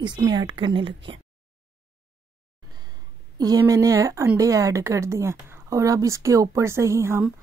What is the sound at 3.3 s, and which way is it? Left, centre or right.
Speech, centre.